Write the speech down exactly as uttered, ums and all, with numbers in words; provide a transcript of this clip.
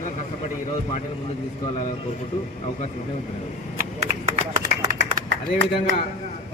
కష్టపడి ఈరోజు పార్టీని ముందుకు తీసుకోవాలని కోరుకుంటూ అవకాశం ఇచ్చిన. అదేవిధంగా.